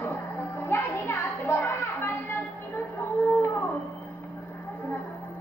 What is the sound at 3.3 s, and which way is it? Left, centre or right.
Howl, left.